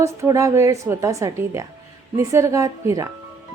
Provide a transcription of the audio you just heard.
रोज थोडा वेळ स्वतःसाठी द्या. निसर्गात फिरा.